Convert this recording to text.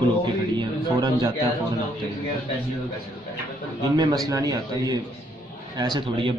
होके खड़ी है, फ़ौरन जाता है, फ़ौरन आता है। इनमें मसला नहीं आता, ये ऐसे थोड़ी है।